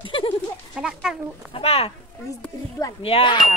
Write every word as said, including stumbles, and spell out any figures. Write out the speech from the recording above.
Pada Apa? Ridwan. Ya.